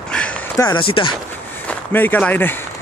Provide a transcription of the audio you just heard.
Täällä sitä meikäläinen.